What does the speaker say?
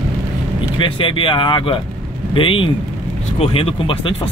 A gente percebe a água bem escorrendo com bastante facilidade.